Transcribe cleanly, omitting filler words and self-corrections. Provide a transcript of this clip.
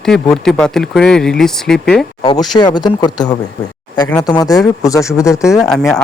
ভর্তি বাতিল করে রিলিজ স্লিপে অবশ্যই আবেদন করতে হবে। এখানে তোমাদের বোঝার সুবিধার্থে আমি।